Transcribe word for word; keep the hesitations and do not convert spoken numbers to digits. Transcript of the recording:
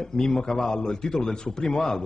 Mimmo Cavallo, il titolo del suo primo album.